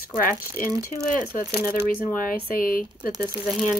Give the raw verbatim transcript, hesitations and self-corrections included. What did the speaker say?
Scratched into it, so that's another reason why I say that this is a hand.